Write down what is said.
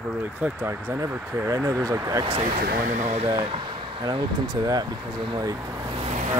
Really clicked on because I never cared. I know there's like the XH1 and all that, and I looked into that because I'm like, all